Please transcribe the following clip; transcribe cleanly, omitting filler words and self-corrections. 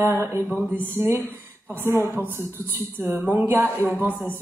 Et bande dessinée, forcément on pense tout de suite manga et on pense à ce